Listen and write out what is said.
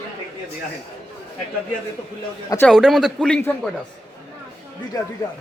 আচ্ছা, ওটার মধ্যে কুলিং ফ্যান কয়টা আছে? দুইটা।